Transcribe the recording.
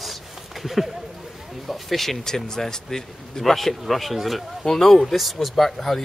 You've got fishing tins there. Russians, isn't it? Well, no, this was back how they